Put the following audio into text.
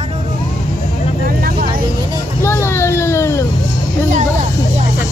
Lo, lo, lo, lo, lo, lo.